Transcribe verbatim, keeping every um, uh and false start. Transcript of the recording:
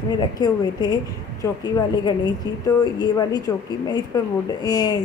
में रखे हुए थे चौकी वाले गणेश जी। तो ये वाली चौकी मैं इस पर वुड।